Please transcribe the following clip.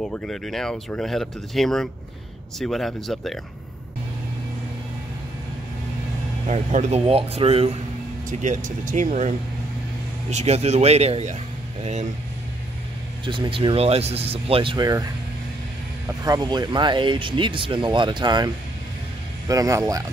What we're going to do now is we're going to head up to the team room, see what happens up there. All right, part of the walkthrough to get to the team room is you go through the weight area, and it just makes me realize this is a place where I probably at my age need to spend a lot of time, but I'm not allowed.